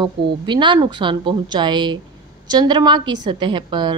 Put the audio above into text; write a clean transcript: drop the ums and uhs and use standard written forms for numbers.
को बिना नुकसान पहुंचाए चंद्रमा की सतह पर।